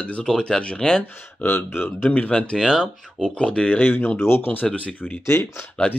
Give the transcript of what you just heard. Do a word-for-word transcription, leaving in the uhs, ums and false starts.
Des autorités algériennes euh, de deux mille vingt et un, au cours des réunions de Haut Conseil de sécurité, la.